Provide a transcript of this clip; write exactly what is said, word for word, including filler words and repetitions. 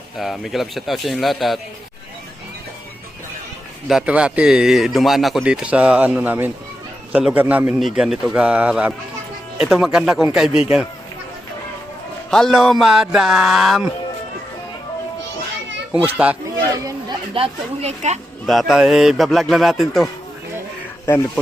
Uh, mega love shout out sa inyo lahat at dati-rati dumaan ako dito sa ano namin, sa lugar namin ni ganito karami. Ito maganda kong kaibigan. Hello, madam. Kumusta? Ayan, dato ka. Data, eh, bablog na natin to. Yan,